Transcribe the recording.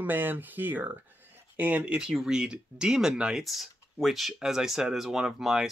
Man here. And if you read Demon Knights, which, as I said, is one of my